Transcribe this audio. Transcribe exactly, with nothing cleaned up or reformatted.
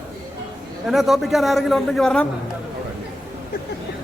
എന്നെ തോപ്പിക്കാൻ ആരെങ്കിലും ഉണ്ടെങ്കിൽ വരണം.